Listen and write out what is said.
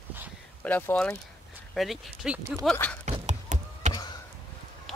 Without falling. Ready? 3, 2, 1.